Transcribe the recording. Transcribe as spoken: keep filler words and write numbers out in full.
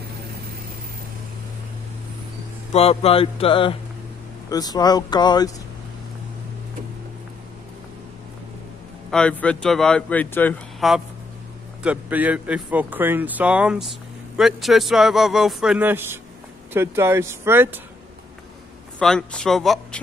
But right there as well, guys. Over the right we do have the beautiful Queen's Arms, which is where I will finish today's vid. Thanks for watching.